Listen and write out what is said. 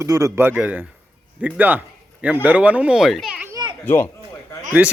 દૂર જ ભાગે છે. દીગદા, એમ ડરવાનું ન હોય. જો ક્રિશ.